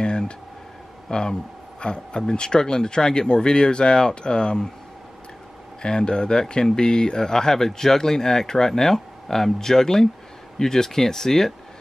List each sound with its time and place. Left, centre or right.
0.0 s a sound: left
1.1 s speech: left
5.8 s speech: left; by 11.5 s centre